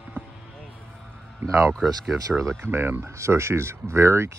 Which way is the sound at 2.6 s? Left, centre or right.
Right.